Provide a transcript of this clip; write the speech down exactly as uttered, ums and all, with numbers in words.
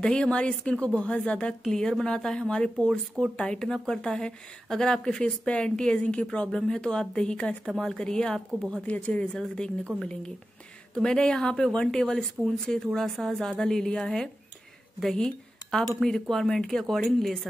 दही हमारी स्किन को बहुत ज़्यादा क्लियर बनाता है, हमारे पोर्स को टाइटन अप करता है। अगर आपके फेस पे एंटी एजिंग की प्रॉब्लम है तो आप दही का इस्तेमाल करिए, आपको बहुत ही अच्छे रिजल्ट्स देखने को मिलेंगे। तो मैंने यहाँ पे one table spoon से थोड़ा सा ज़्यादा ले लिया है दही, आप अपनी रिक्वायरमेंट के अकॉर्डिंग ले सकते।